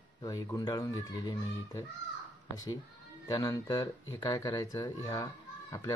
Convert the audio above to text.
ही गुंडाळून घेतलेली मी इथे अशी. त्यानंतर हे काय करायचं, ह्या आपल्या.